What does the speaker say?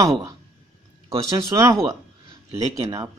होगा, क्वेश्चन सुना होगा, लेकिन आप।